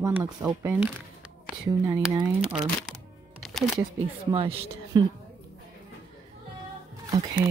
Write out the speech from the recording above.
One looks open, $2.99, or could just be smushed. Okay,